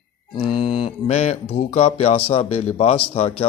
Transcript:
मैं भूखा प्यासा बेलिबास था, क्या।